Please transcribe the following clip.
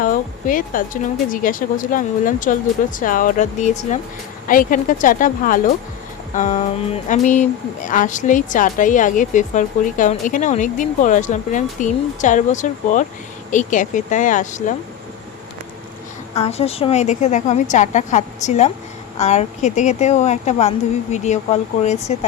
খাবে তার জন্য আমাকে জিজ্ঞাসা করছিলো। আমি বললাম চল দুটো চা অর্ডার দিয়েছিলাম। আর এখানকার চাটা ভালো। আমি আসলেই চাটাই আগে প্রেফার করি, কারণ এখানে অনেক দিন পর আসলাম, প্রায় 3-4 বছর পর এই ক্যাফেটায় আসলাম। আসার সময় দেখে দেখো আমি চাটা খাচ্ছিলাম, আর খেতে খেতেও একটা বান্ধবী ভিডিও কল করেছে।